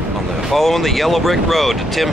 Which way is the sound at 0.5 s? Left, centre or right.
Centre.